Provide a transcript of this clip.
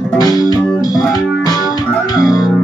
(no speech)